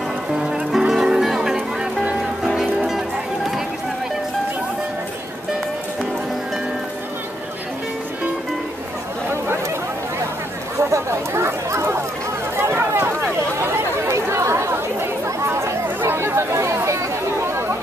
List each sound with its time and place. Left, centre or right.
0.3 s music: centre
10.8 s chatter: right
12.5 s a sound: right
13.6 s chatter: right